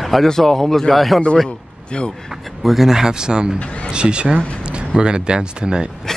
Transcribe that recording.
I just saw a homeless guy on the way. Yo, we're going to have some shisha. We're going to dance tonight.